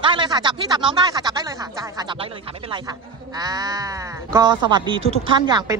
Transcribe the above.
ได้เลยค่ะ จับพี่จับน้องได้ค่ะ จับได้เลยค่ะได้ค่ะ จับได้เลยค่ะ ไม่เป็นไรค่ะ ก็สวัสดีทุกท่านอย่างเป็น